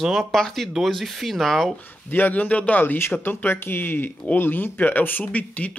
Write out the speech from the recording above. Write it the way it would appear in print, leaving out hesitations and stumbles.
A parte 2 e final de A Grande Odalisca, tanto é que Olímpia é o subtítulo.